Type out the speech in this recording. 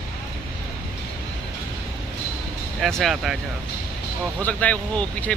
ऐसे आता है जहाज, और हो सकता है वो पीछे।